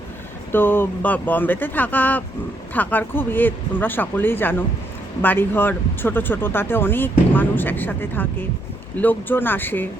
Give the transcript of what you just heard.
তো বম্বেতে থাকার খুব ইয়ে, তোমরা সকলেই জানো, বাড়িঘর ছোট ছোট, তাতে অনেক মানুষ একসাথে থাকে, লোকজন আসে।